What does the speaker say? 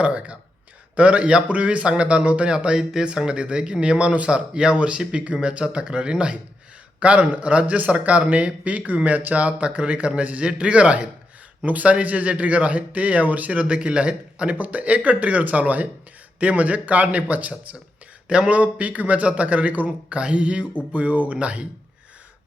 कराव्या का? तर यापूर्वी सांगण्यात आलं होतं आणि आताही ते सांगण्यात येतं आहे की नियमानुसार यावर्षी पीक विम्याच्या तक्रारी नाहीत, कारण राज्य सरकारने पीक विम्याच्या तक्रारी करण्याचे जे ट्रिगर आहेत, नुकसानीचे जे ट्रिगर आहेत, ते यावर्षी रद्द केले आहेत आणि फक्त एकच ट्रिगर चालू आहे, ते म्हणजे काढणे पश्चातचं. त्यामुळं पीक विम्याच्या तक्रारी करून काहीही उपयोग नाही.